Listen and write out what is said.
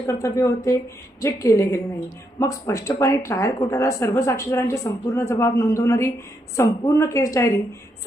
कर्तव्य होते जे केले गेले नाही. मग स्पष्टपणे ट्रायल कोर्टाला सर्व साक्षीदारांचे संपूर्ण जबाब नोंदवणारी संपूर्ण केस डायरी.